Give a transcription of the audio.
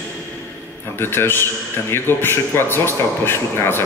Aby też ten jego przykład został pośród nas.